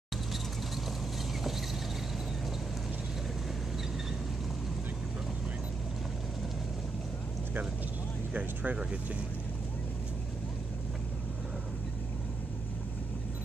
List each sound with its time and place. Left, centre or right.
8.3 s vehicle: right